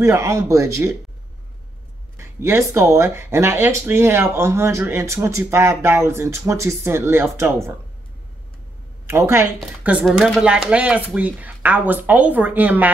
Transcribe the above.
We are on budget. Yes, God. And I actually have $125.20 left over. Okay? Because remember, like last week, I was over in my